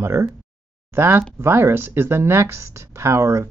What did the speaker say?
That virus is the next power of